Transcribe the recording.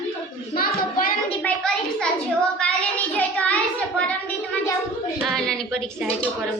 મામા, પરમદી ભાઈ પરીક્ષા છે હો, કાલે નહીં જાય તો આવે છે, પરમદી તમારે જવું જ પડશે. આ નાની પરીક્ષા હે જો પરમ.